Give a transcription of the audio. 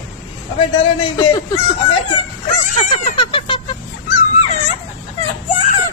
अबे डरो नहीं बे, अबे।